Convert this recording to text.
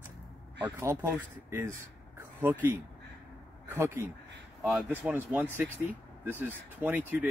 Our compost is cooking. This one is 160. This is 22 days.